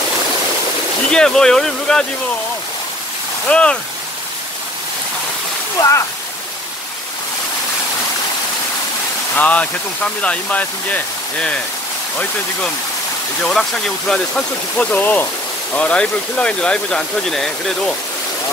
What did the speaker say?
이게 뭐 여름 휴가지 뭐. 우와. 아, 개똥 쌉니다. 입마했은 게. 예. 어쨌든 지금 이제 월악산 계곡 들어왔는데 산속 깊어서 라이브를 킬라고 했는데 라이브 잘 안 터지네. 그래도.